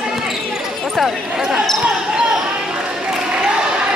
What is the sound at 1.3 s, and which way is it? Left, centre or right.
Speech, centre.